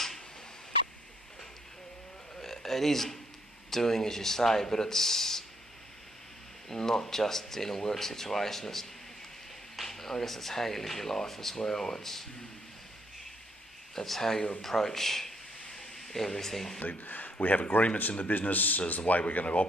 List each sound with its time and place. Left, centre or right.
2.4 s a sound: centre
3.7 s speech: centre
6.7 s speech: centre
13.9 s a man's voice: centre
16.8 s a man's voice: left